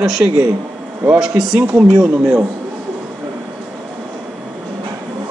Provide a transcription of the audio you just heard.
Eu cheguei. Eu acho que 5.000 no meu.